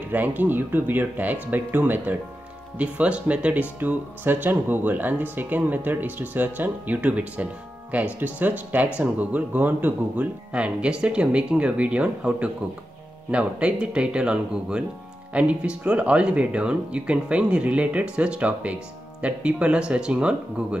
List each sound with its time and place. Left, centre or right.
0.1 s speech: right